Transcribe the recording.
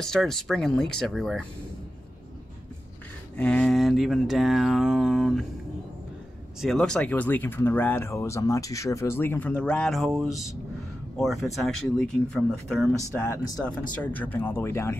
It started springing leaks everywhere. And even down, see, it looks like it was leaking from the rad hose. I'm not too sure if it was leaking from the rad hose or if it's actually leaking from the thermostat and stuff, and started dripping all the way down here.